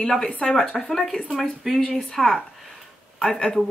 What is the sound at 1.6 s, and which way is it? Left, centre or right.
Speech, centre.